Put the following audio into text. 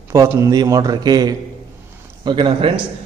పోతుంది మోటార్కి. ఓకేనా ఫ్రెండ్స్?